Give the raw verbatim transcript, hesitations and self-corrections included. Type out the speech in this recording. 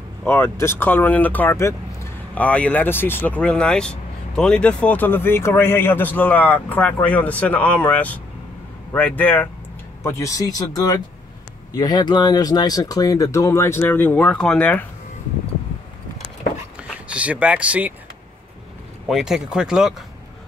or discoloring in the carpet. Uh, your leather seats look real nice. The only default on the vehicle right here, you have this little uh, crack right here on the center armrest, right there. But your seats are good. Your headliner is nice and clean. The dome lights and everything work on there. This is your back seat. When you take a quick look.